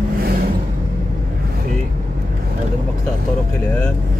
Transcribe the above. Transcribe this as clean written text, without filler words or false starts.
في هذا المقطع الطرقي العام.